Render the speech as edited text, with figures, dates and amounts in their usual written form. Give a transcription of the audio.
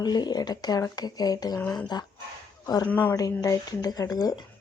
ഇടയ്ക്കിടയ്ക്കൊക്കെ ആയിട്ട് കാണാം. അതാ ഒരെണ്ണം അവിടെ ഉണ്ടായിട്ടുണ്ട് കടുക്.